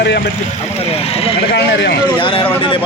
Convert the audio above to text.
അറിയാൻ പറ്റും? നിനക്കാണെന്നെ അറിയാമോ? ഞാൻ അയാളെ വണ്ടിയിലെ.